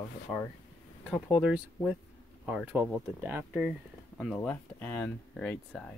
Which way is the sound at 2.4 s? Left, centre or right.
Centre.